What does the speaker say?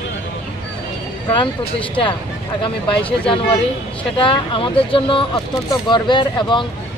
প্রাণ প্রতিষ্ঠা আগামী 22শে জানুয়ারি, সেটা আমাদের জন্য অত্যন্ত গর্বের এবং